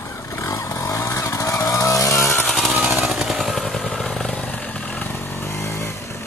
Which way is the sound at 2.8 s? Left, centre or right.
Centre.